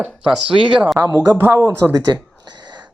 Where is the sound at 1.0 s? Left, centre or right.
Right.